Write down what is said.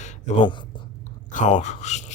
এবং খাওয়ার।